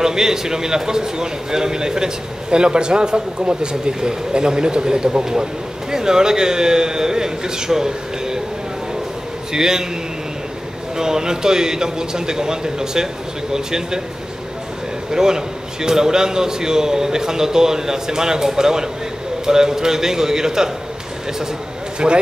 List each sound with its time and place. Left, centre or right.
0.0 s a man's voice: centre
9.5 s a man's voice: centre
11.0 s a man's voice: right
15.0 s a man's voice: right
22.0 s a man's voice: right